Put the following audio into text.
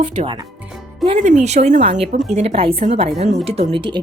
സോഫ്റ്റുമാണ്. ഞാനിത് മീഷോയിൽ നിന്ന് വാങ്ങിയപ്പം ഇതിന്റെ പ്രൈസ് എന്ന് പറയുന്നത് 198.